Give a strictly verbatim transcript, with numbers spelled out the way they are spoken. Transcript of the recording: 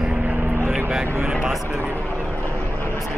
और एक बैग भी मैंने पास कर दिया। उसके।